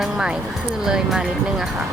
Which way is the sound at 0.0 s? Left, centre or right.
Centre.